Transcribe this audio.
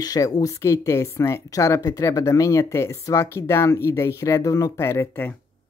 Uske i tesne. Čarape treba da menjate svaki dan i da ih redovno perete.